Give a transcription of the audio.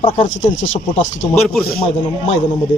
प्रकारचं त्यांचं सपोर्ट असतो तुम्हाला भरपूर, सर. मैदानामध्ये?